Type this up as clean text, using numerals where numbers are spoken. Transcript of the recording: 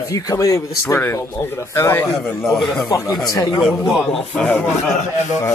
If you come in here with a stink bomb, I'm gonna fucking tear your knob off.